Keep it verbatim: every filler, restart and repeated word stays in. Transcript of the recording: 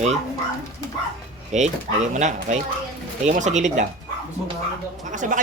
Okay. Okay, lagay mo na, okay. Lagay mo sa gilid lang. Makasabay.